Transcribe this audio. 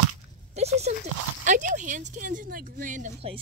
This is something, I do handstands in like random places.